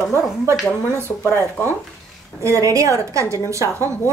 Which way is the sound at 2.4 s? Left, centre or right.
Right.